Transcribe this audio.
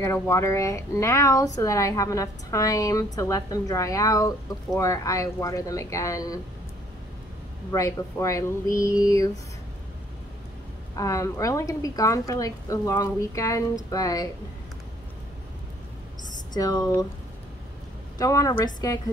Gonna water it now so that I have enough time to let them dry out before I water them again right before I leave. We're only gonna be gone for like the long weekend, but still don't want to risk it.